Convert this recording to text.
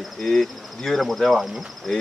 Ĩĩ. Thiĩ wĩre mũthee wanyu.